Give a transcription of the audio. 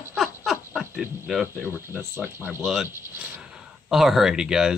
I didn't know they were going to suck my blood. Alrighty, guys.